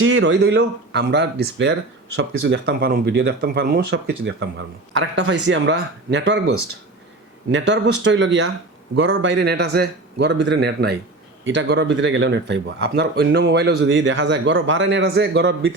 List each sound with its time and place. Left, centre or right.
0.0 s speech: right
7.5 s speech: right